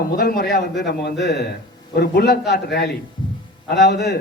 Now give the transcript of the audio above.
முதல் முறையாக வந்து நம்ம வந்து ஒரு bullock cart rally, அதாவது.